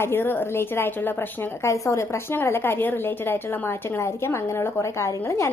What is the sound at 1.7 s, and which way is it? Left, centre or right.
A woman's voice, left.